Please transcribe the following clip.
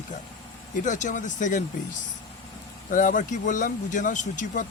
এটা হচ্ছে আমাদের সেকেন্ড পেজ। তাহলে আবার কি বললাম বুঝে নাও, সূচিপত্র।